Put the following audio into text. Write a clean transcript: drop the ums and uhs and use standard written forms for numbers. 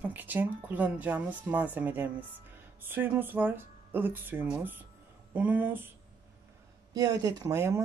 Yapmak için kullanacağımız malzemelerimiz: suyumuz var, ılık suyumuz, unumuz, bir adet mayamız.